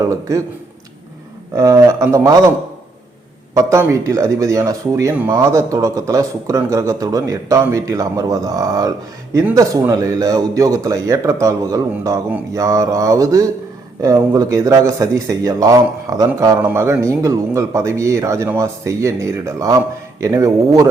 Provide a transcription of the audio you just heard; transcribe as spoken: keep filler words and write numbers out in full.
அந்த மாதம் பத்தாம் வீட்டில் அதிபதியான சூரியன் மாத தொடக்கத்தில் சுக்கிரன் கிரகத்துடன் எட்டாம் வீட்டில் அமர்வதால் இந்த சூழ்நிலையில் உத்தியோகத்தில் ஏற்றத்தாழ்வுகள் உண்டாகும். யாராவது உங்களுக்கு எதிராக சதி செய்யலாம். அதன் காரணமாக நீங்கள் உங்கள் பதவியை ராஜினாமா செய்ய நேரிடலாம். எனவே ஒவ்வொரு